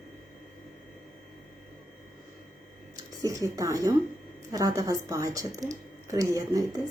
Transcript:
Всіх вітаю, рада вас бачити. Приєднуйтесь.